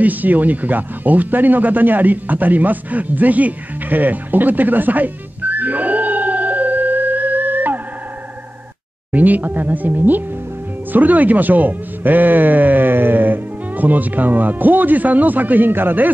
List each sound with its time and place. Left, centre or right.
0.0 s speech: right
9.1 s a man's voice: right